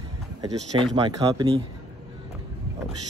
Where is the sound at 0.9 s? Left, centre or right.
Centre.